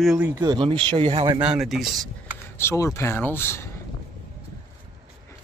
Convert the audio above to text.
Really good. Let me show you how I mounted these solar panels.